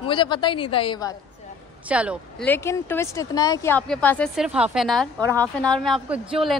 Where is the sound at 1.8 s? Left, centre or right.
Centre.